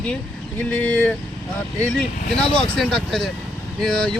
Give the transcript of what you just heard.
ಇಲ್ಲಿ ಡೈಲಿ ದಿನಾಲೂ ಆಕ್ಸಿಡೆಂಟ್ ಆಗ್ತಾಯಿದೆ.